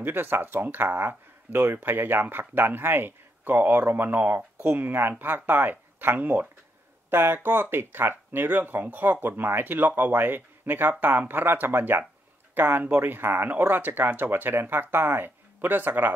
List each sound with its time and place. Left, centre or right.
0.0 s speech: right